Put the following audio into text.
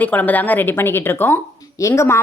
குழம்பு தாங்க ரெடி பண்ணிக்கிட்டு இருக்கோம். எங்கள்.